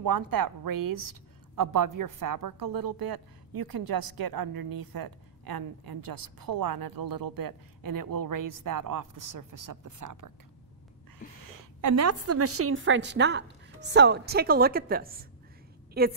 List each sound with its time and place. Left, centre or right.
0.0 s a woman's voice: right
11.5 s a woman's voice: right